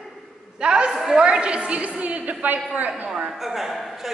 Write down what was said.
That was gorgeous. You just needed to fight for it more. Okay.